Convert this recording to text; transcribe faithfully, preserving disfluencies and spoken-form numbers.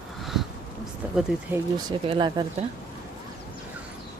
મસ્ત બધું થઈ ગયું છે પહેલાં કરતાં.